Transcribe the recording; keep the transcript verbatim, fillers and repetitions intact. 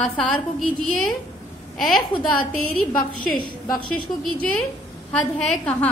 आसार को कीजिए। ए खुदा तेरी बख्शिश, बख्शिश को कीजिए। हद है कहाँ।